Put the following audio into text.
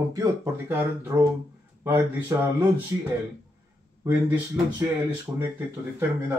Compute for the current drawn by this load CL when this load CL is connected to the terminal.